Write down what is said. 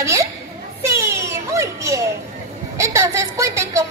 ¿Bien? Sí, muy bien. Entonces cuenten con